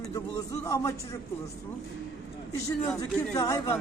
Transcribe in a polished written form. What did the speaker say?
Bulursunuz ama çürük bulursunuz. İşin özü kimse hayvan.